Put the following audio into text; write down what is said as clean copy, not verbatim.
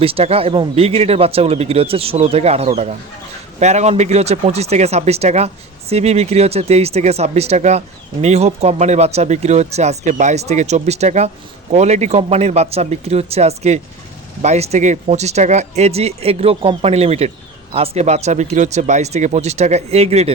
টাকা এবং বি গ্রেডের বাচ্চাগুলো বিক্রি হচ্ছে 16 থেকে 18 টাকা। প্যারাগন বিক্রি হচ্ছে 25 থেকে 26 টাকা। সিবি বিক্রি হচ্ছে 23 থেকে 26 টাকা। নিউ হোপ কোম্পানির বাচ্চা বিক্রি হচ্ছে আজকে 22 থেকে 24 টাকা। কোয়ালিটি কোম্পানির বাচ্চা বিক্রি হচ্ছে আজকে 22 থেকে 25 টাকা। AG agro company limited আজকে বাচ্চা বিক্রি হচ্ছে 22 থেকে 25 টাকা এ গ্রেডের।